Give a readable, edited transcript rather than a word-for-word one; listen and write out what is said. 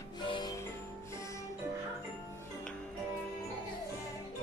(no speech)